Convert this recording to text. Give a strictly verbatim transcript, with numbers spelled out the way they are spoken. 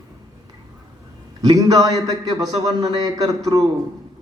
ಲಿಂಗಾಯತಕ್ಕೆ ಬಸವಣ್ಣನೇ ಕರ್ತೃ.